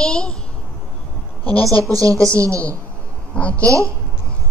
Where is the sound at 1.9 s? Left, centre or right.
Right.